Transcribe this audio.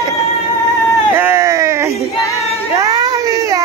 Hey.